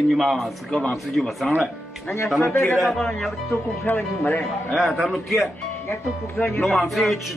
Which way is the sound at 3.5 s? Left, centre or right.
Left.